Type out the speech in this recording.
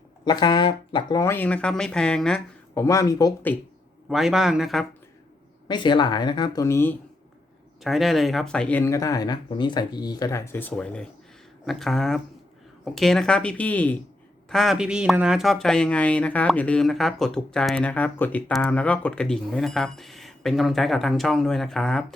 ราคาหลักร้อยเองนะครับ ไม่แพงนะ ผมว่ามีพกติดไว้บ้างนะครับ ไม่เสียหลายนะครับ ตัวนี้ ใช้ได้เลยครับ ใส่ N ก็ได้นะ ตัวนี้ใส่ PE ก็ได้สวยๆเลย นะครับ โอเคนะครับพี่ๆ ถ้าพี่ๆนะชอบใจยังไงนะครับ อย่าลืมนะครับ กดถูกใจนะครับ กดติดตามแล้วก็กดกระดิ่งด้วยนะครับ เป็นกำลังใจกับทางช่องด้วยนะครับ